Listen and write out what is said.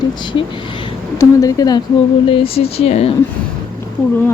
এসেছি, তোমাদেরকে দেখাবো বলে এসেছি। পুরো।